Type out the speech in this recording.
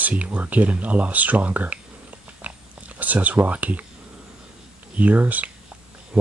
See, we're getting a lot stronger, says Rocky. Years?